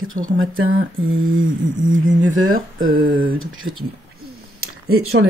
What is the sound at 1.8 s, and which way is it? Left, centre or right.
Speech, right.